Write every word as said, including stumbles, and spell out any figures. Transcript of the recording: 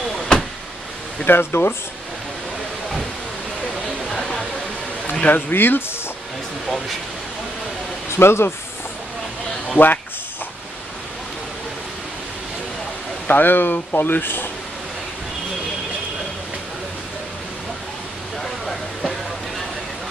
It has doors. It has wheels. Nice and polished. Smells of wax. Tire polish.